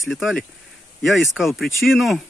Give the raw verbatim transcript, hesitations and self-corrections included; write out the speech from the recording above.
Летали. Я искал причину.